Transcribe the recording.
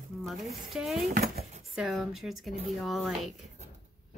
Mother's Day. So I'm sure it's going to be all like